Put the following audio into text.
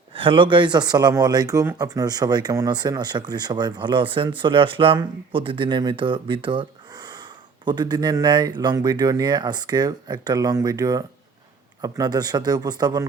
Hello guys, আসসালামু আলাইকুম। আপনারা সবাই কেমন আছেন? আশা করি সবাই ভালো আছেন। চলে আসলাম প্রতিদিনের ন্যায় লং ভিডিও নিয়ে। আজকে একটা লং ভিডিও আপনাদের সাথে উপস্থাপন।